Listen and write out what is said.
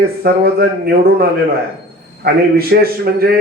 सर्वजण निवडून आलेलो आहे आणि विशेष म्हणजे.